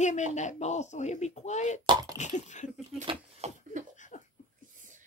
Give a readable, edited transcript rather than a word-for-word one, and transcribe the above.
Him in that ball so he'll be quiet.